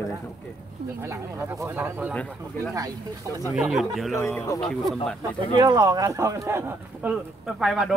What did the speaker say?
ถอยหลังหมดครับถอยหลังหมด นะ พรุ่งนี้หยุดเดี๋ยวรอคิวสมบัติ เมื่อกี้เราหลอกกันหลอกกัน ไปมาโดน